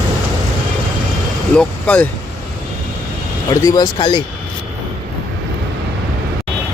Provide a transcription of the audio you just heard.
Local અડધી બસ ખાલી.